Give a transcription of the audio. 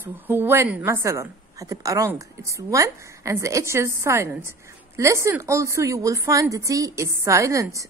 When مثلا هتبقى wrong. It's when and the H is silent. Listen also, you will find the T is silent.